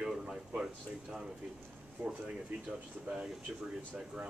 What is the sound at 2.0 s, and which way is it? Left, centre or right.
Speech, right.